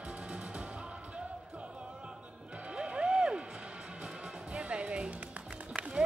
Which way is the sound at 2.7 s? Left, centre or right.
Centre.